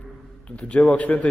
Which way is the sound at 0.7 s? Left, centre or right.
Left.